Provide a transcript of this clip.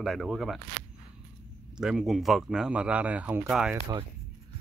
Đầy đủ các bạn. Đem quần vợt nữa mà ra đây không có ai hết thôi.